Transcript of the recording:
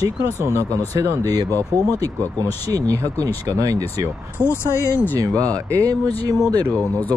C クラスの中のセダンで言えば、4MATIC はこの C200 にしかないんですよ。搭載エンジンは AMG モデルを除